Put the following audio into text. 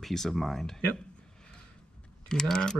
Peace of mind. Yep. Do that.